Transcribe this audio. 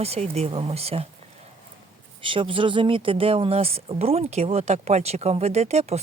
І дивимося. Щоб зрозуміти, де у нас бруньки, ви отак пальчиком ведете по